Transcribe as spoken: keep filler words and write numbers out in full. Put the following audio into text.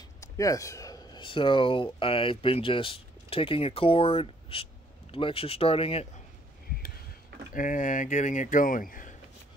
Yes, so I've been just taking a cord, lecture starting it, and getting it going.